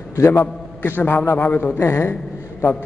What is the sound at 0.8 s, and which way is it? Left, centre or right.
A man's voice, left.